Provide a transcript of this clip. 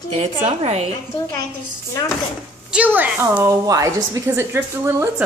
It's all right. I think I just not gonna do it. Oh, why? Just because it dripped a little? It's